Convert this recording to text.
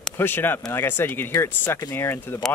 Pushing up, and like I said, you can hear it sucking the air in through the bottom.